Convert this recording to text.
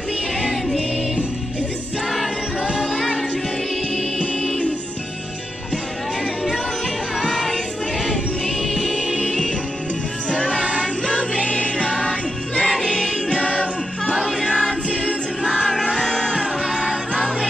The ending is the start of all our dreams. And I know your heart is with me. So I'm moving on, letting go, holding on to tomorrow. I've always.